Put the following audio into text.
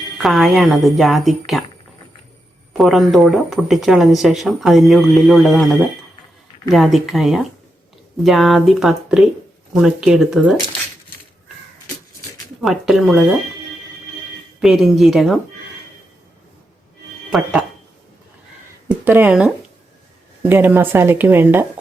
കായാണത്, ജാതിക്ക. പുറന്തോട് പൊട്ടിച്ച് കളഞ്ഞ ശേഷം അതിന്റെ ഉള്ളിലുള്ളതാണത് ജാതിക്കായ. ജാതി പത്രി ഉണക്കിയെടുത്തത്, വറ്റൽമുളക്, പെരിഞ്ജീരകം, പട്ട. ഇത്രയാണ് ഗരം മസാലയ്ക്ക് വേണ്ട.